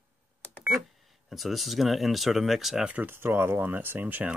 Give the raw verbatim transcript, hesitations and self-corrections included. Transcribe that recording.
And so this is gonna insert a mix after the throttle on that same channel.